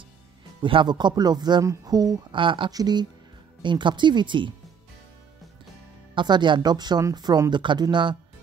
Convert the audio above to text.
We have a couple of them who are actually in captivity after their adoption from the Kaduna.